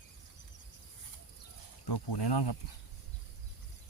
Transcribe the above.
ตัวผู้แน่นอนครับ